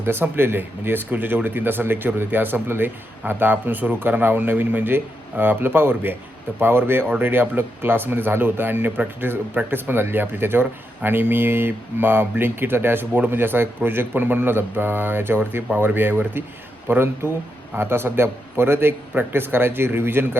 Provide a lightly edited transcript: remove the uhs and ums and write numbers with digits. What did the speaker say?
सध्या संपलेले आहे. म्हणजे SQLचे जेवढे 3 तासात लेक्चर होते ते आज संपलेले आहे. आता आपण सुरू करणार आहोत नवीन, म्हणजे आपलं पॉवर BI. तर power BI already आपलं क्लासमध्ये झालं होतं आणि प्रॅक्टिस पण झालेली आहे आपली त्याच्यावर. आणि मी ब्लिंकिटचा डॅशबोर्ड म्हणजे असा एक प्रोजेक्ट पण बनवला होता याच्यावरती, पॉवर BIवरती. परंतु आता सध्या परत एक प्रॅक्टिस करायची, रिव्हिजन.